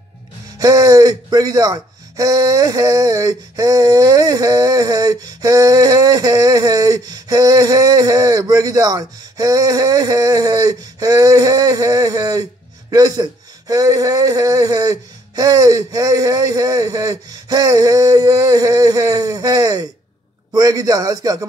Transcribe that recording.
Hey, break it down. Hey, hey, hey, hey, hey, hey, hey, hey, hey, hey, hey, break it down. Hey, hey, hey, hey, hey, hey, hey, hey. Listen. Hey, hey, hey, hey, hey, hey, hey, hey, hey, hey, hey, hey, hey, hey, hey. Break it down. Let's go. Come on.